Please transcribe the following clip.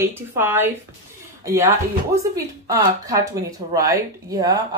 85. Yeah, it was a bit cut when it arrived. Yeah,